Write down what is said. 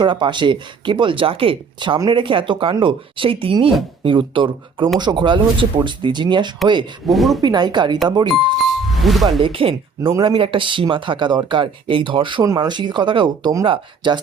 পাশে। কেবল যাকে সামনে রেখে এত কাণ্ড, সেই তিনিই নিরুত্তর। ক্রমশ ঘোরালো হচ্ছে পরিস্থিতি। জিনিয়াস হয়ে বহুরূপী নায়িকা ঋতাভরী বুধবার লেখেন, নোংরামির একটা সীমা থাকা দরকার। এই ধর্ষণ মানসিকতাকেও তোমরা।